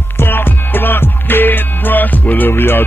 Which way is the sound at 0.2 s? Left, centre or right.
Left.